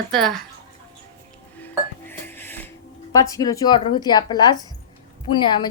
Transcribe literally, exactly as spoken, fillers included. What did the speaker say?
आता पाच किलोची ऑर्डर होती आपल्याला आज पुण्या.